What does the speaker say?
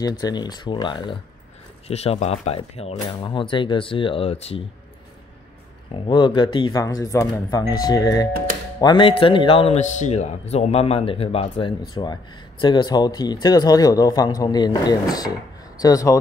先整理出来了，就是要把它摆漂亮。然后这个是耳机，我有个地方是专门放一些，我还没整理到那么细啦，可是我慢慢的会把它整理出来。这个抽屉我都放充电电池，这个抽。